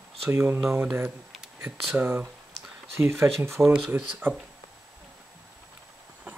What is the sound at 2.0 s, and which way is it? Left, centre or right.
Speech, centre.